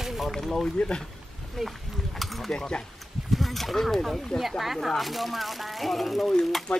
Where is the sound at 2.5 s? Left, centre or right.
Centre.